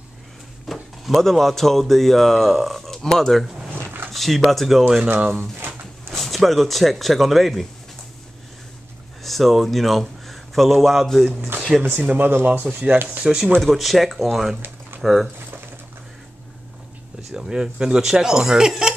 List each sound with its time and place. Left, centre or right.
0.7 s a sound: centre
1.0 s speech: centre
5.3 s speech: right
6.1 s speech: centre
9.2 s a man's voice: centre
11.5 s a sound: right
12.0 s speech: right
12.3 s speech: right
13.2 s speech: centre
13.6 s speech: centre
14.9 s a sound: right
17.3 s speech: centre